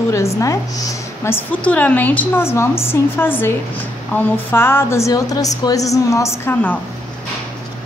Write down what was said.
Né? Mas futuramente nós vamos sim fazer almofadas e outras coisas no nosso canal.